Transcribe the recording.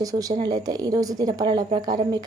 సూచనలు అయితే ఈరోజు దినఫలాల ప్రకారం మీకు.